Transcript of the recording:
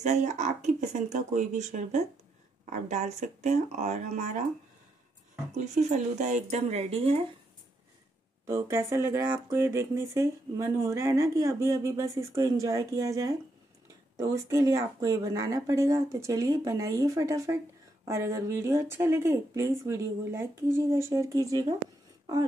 या आपकी पसंद का कोई भी शरबत आप डाल सकते हैं। और हमारा कुल्फ़ी फलूदा एकदम रेडी है। तो कैसा लग रहा है आपको ये देखने से? मन हो रहा है ना कि अभी अभी बस इसको एंजॉय किया जाए? तो उसके लिए आपको ये बनाना पड़ेगा। तो चलिए बनाइए फटाफट। और अगर वीडियो अच्छा लगे प्लीज़ वीडियो को लाइक कीजिएगा, शेयर कीजिएगा और।